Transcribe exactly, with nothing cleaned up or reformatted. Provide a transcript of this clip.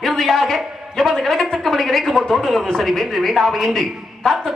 இறுதியாக எமது கிரகத்துக்கு மணி கிடைக்கும் போது தோன்றுகிறது. சரி, வேண்டு வேண்டாமே என்று காத்து.